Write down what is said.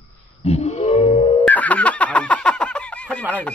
몰라? 아이, 하지 말라니까.